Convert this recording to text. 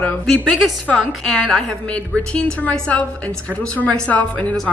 Of the biggest funk, and I have made routines for myself and schedules for myself, and it is